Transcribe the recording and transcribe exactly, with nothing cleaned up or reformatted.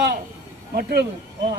மற்றும்.